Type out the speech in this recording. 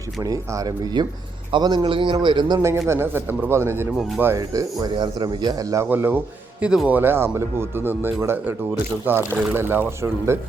കൃഷിപ്പണി ആരംഭിക്കും. അപ്പോൾ നിങ്ങൾക്ക് ഇങ്ങനെ വരുന്നുണ്ടെങ്കിൽ തന്നെ സെപ്റ്റംബർ 15-ന് മുമ്പായിട്ട് വരാൻ ശ്രമിക്കുക. എല്ലാ കൊല്ലവും ഇതുപോലെ ആമ്പൽ പൂത്ത് നിന്ന് ഇവിടെ ടൂറിസം സാധ്യതകൾ എല്ലാ വർഷവും ഉണ്ട്.